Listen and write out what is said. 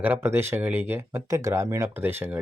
ನಗರ ಪ್ರದೇಶಗಳಿಗೆ ಮತ್ತು ಗ್ರಾಮೀಣ ಪ್ರದೇಶಗಳಿಗೆ.